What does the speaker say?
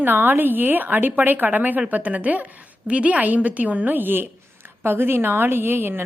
4A அடிப்படை கடமைகள் பற்றினது விதி 51A. பகுதி 4A என்ன?